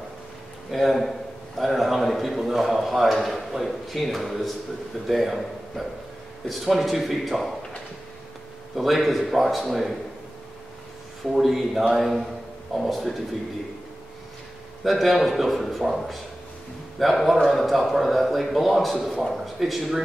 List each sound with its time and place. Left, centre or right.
0.7 s a man's voice: centre
1.6 s a sound: centre
5.0 s a man's voice: centre
8.7 s a man's voice: centre
11.3 s a man's voice: centre
14.8 s a man's voice: centre